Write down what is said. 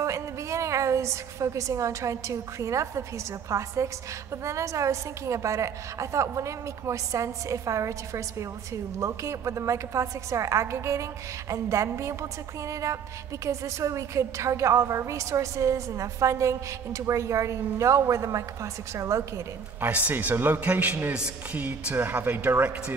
In the beginning, I was focusing on trying to clean up the pieces of plastics, but then as I was thinking about it, I thought, wouldn't it make more sense if I were to first be able to locate where the microplastics are aggregating and then be able to clean it up? Because this way we could target all of our resources and the funding into where you already know where the microplastics are located. I see. So location is key to have a directed